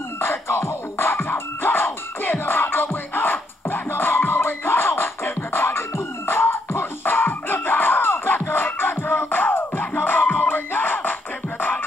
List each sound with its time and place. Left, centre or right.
0.2 s music: left